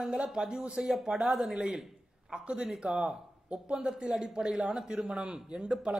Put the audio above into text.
பதிவு செய்யப்படாத நிலையில் அக்து நிக்கா, ஒப்பந்தத்தில் அடிப்படையிலான திருமணம் என்று பல